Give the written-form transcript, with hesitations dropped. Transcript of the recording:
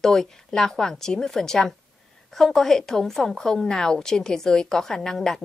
Tôi là khoảng 90%. Không có hệ thống phòng không nào trên thế giới có khả năng đạt.